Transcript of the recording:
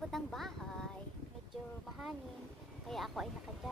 Ng bahay, medyo mahangin, kaya ako ay naka.